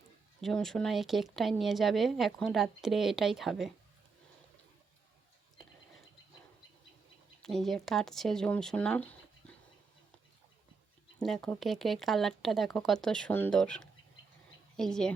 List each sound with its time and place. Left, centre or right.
0.4 s speech: centre
7.4 s speech: centre
11.2 s speech: centre